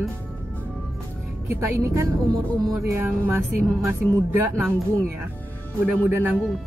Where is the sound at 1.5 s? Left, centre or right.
Centre.